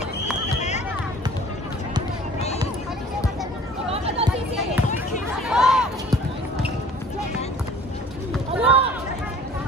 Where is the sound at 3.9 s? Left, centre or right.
Right.